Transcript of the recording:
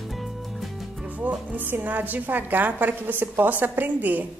Eu vou ensinar devagar para que você possa aprender.